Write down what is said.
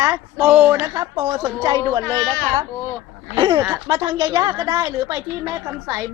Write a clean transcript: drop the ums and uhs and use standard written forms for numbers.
โปรนะคะ โปรสนใจด่วนเลยนะคะ มาทางยาย่าก็ได้หรือไปที่แม่คำใส